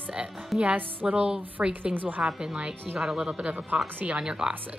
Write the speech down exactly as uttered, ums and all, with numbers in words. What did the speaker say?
it. Yes, little freak things will happen, like you got a little bit of epoxy on your glasses.